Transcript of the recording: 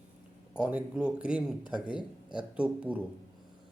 অনেকগুলো ক্রিম থাকে, এত পুরো।